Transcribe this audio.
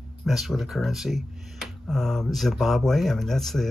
Messed with the currency. Zimbabwe, I mean, that's the